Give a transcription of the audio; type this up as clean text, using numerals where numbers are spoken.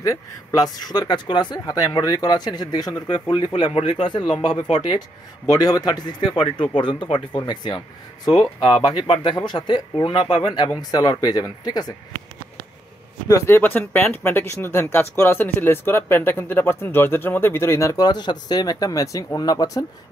Plus সুতার কাজ করা আছে, হাতে এমব্রয়ডারি করা আছে, নিচের দিকে সুন্দর করে fully full embroidery করা আছে। লম্বা হবে 48, বডি হবে 36 থেকে 42 পর্যন্ত, 44 ম্যাক্সিমাম। সো বাকি পার্ট দেখাবো, সাথে ওড়না পাবেন এবং সালোয়ার পেয়ে যাবেন, ঠিক আছে। এই পাচ্ছেন প্যান্ট, প্যান্টটা কি সুন্দর দেখেন কাজ করা আছে, নিচে লেস করা। প্যান্টটা কিন্তু এটা পাচ্ছেন জর্জেটের মধ্যে, ভিতরে ইনার করা আছে, সাথে সেম একটা ম্যাচিং ওড়না পাচ্ছেন।